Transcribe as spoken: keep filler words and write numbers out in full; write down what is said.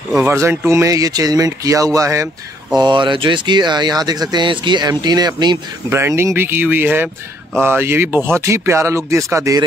Version two में ये changement किया हुआ है। और जो इसकी यहाँ देख सकते हैं इसकी एम टी ने अपनी ब्रांडिंग भी की हुई है। ये भी बहुत ही प्यारा लुक इसका दे रही।